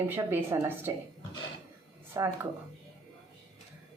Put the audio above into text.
ನಿಮಿಷ ಬೇಯಿಸೋಣ ಅಷ್ಟೇ, ಸಾಕು.